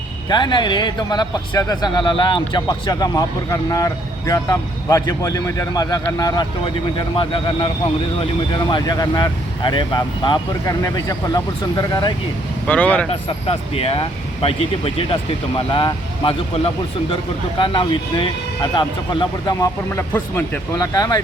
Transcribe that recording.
काय नाही रे, तो मला पक्षाचा सांगायला आला, आमच्या पक्षाचा महापौर करणार. ते आता भाजपवाली मध्ये माझा करणार, राष्ट्रवादीमध्ये माझा करणार, काँग्रेसवालीमध्ये माझ्या करणार. अरे महापौर करण्यापेक्षा कोल्हापूर सुंदर करा की. बरोबर आहे. आता सत्ता असते हा. पाहिजे ते बजेट असते तुम्हाला. माझं कोल्हापूर सुंदर करतो का नाव येत नाही? आता आमचं कोल्हापूरचा महापौर मला फुस म्हणते, तुम्हाला काय माहिती?